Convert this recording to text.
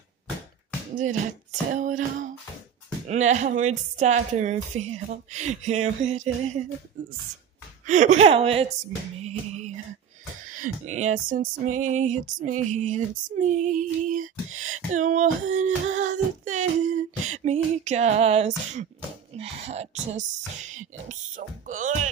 Did I tell it all? Now it's time to reveal. Here it is. Well, it's me. Yes, it's me, it's me, it's me. No one other than me, 'cause I just am so good.